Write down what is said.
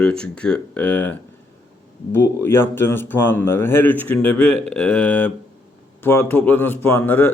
Çünkü bu yaptığınız puanları her 3 günde bir puan topladığınız puanları.